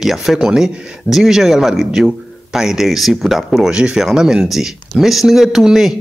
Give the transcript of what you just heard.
Ki ap fè konnen dirijan Real Madrid yo pa enterese pou ta pwolonje Ferland Mendy. Men si n retounen.